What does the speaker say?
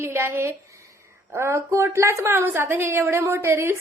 आहे. कुठलाच माणूस आता हे एवढे मोठे रील्स.